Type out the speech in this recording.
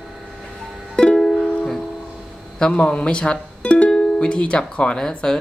ถ้ามองไม่ชัด วิธีจับคอร์ดนะ search.